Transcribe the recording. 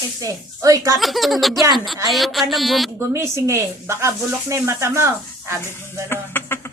Eh. Oy, katutulog yan. Ayaw ka nang gumising eh. Baka bulok na yung mata mo. Sabi ko gano'n.